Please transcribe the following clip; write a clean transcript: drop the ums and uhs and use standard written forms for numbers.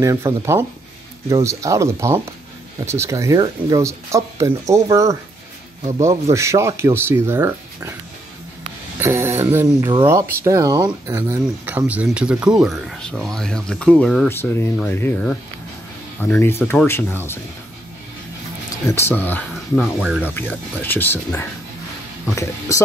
In from the pump, goes out of the pump. That's this guy here, and goes up and over above the shock you'll see there, and then drops down and then comes into the cooler. So I have the cooler sitting right here underneath the Torsen housing. It's not wired up yet, but it's just sitting there. Okay, so.